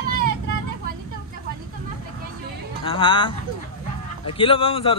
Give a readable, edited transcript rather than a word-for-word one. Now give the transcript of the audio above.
Detrás de Juanito, porque Juanito es más pequeño. Ajá. Aquí lo vamos a